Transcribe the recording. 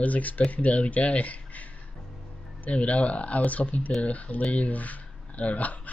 Was expecting the other guy. Damn it, I was hoping to leave. I don't know.